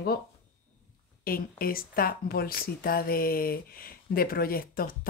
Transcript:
En esta bolsita de proyectos.